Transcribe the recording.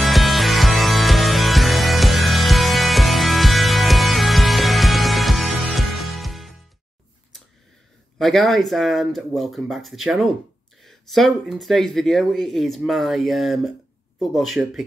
Hi guys, and welcome back to the channel. So in today's video, it is my football shirt pick.